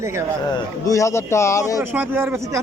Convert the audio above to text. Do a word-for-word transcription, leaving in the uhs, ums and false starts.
দুই হাজার টাকা। আর সময়।